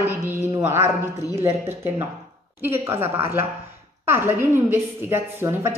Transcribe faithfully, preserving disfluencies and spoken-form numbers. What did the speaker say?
Di noir, di thriller, perché no? Di che cosa parla? Parla di un'investigazione, infatti.